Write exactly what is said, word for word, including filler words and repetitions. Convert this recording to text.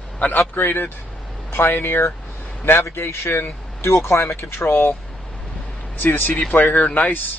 An upgraded Pioneer, navigation, dual climate control. See the C D player here, nice.